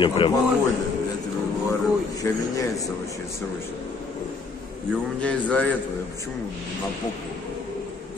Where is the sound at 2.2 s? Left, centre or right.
Centre.